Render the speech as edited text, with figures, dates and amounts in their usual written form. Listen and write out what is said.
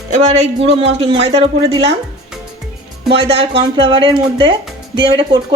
এবার এই গুঁড়ো ময়দার ওপরে দিলাম, ময়দা আর কর্নফ্লাওয়ারের মধ্যে দিয়ে আমি এটা কোট।